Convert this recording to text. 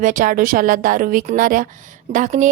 ढाब्याच्या आडोशाला दारू विकणाऱ्या ढाकणे.